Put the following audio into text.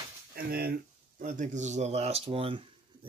And then I think this is the last one.